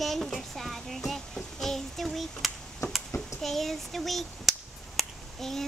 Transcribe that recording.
Then your Saturday is the week. Day is the week. Day.